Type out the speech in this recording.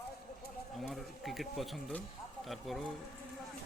আমার ক্রিকেট পছন্দ, তারপরও।